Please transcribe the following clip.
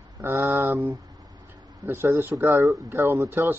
And so this will go on the telescope.